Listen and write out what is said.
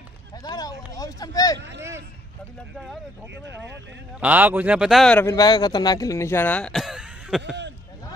हाँ कुछ नहीं पता, रफील भाई का खतरनाक निशाना है।